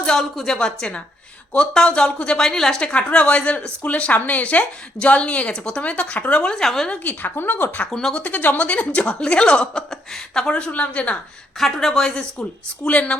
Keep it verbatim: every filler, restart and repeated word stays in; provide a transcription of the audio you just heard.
জল খুঁজে পাচ্ছে না, কোথাও জল খুঁজে পায়নি। লাস্টে খাটুরা বয়েজের স্কুলের সামনে এসে জল নিয়ে গেছে। প্রথমে তো খাটুরা বলেছে, আমি বললাম কি ঠাকুরনগর, ঠাকুরনগর থেকে জন্মদিনের জল গেল। তারপরে শুনলাম যে না, খাটুরা বয়েজের স্কুল, স্কুলের নাম।